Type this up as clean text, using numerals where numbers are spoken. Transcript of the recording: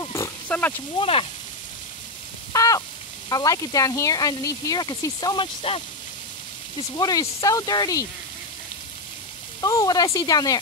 So much water. Oh, I like it down here, underneath here. I can see so much stuff. This water is so dirty. Oh, what did I see down there?